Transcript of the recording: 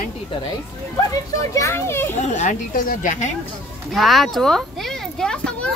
Anteater, right? But it's so giant. Anteaters are giants. હા, જો. They are.